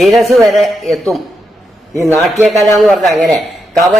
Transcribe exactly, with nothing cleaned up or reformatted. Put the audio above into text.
ശിരസ് വരെ എത്തും. ഈ നാട്യകല എന്ന് പറഞ്ഞാൽ അങ്ങനെ കവ.